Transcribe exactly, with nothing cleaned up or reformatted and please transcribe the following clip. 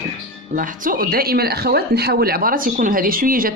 لاحظتوا؟ ودائما الأخوات نحاول العبارات يكونوا هذه شوية جات.